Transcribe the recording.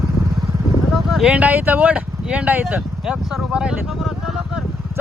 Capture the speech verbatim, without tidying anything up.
End आहे इथं, board end आहे इथं. एक सर उभा राहिले.